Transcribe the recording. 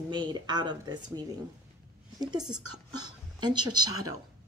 Made out of this weaving. I think this is called Entrecciato.